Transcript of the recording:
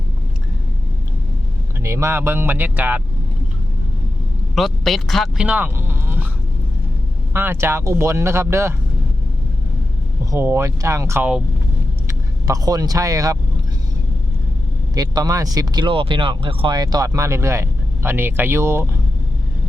อันนี้มาเบิ่งบรรยากาศ รถติดคักพี่น้อง มาจากอุบลนะครับเด้อ โอ้โหจ้างเขาประโคนชัยครับ ติดประมาณ 10 กิโลพี่น้อง ค่อยๆตอดมาเรื่อยๆ ตอนนี้ก็อยู่